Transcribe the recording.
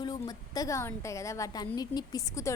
మెత్తగా ఉంటాయి కదా, వాటన్నిటిని పిసుకుతాడు.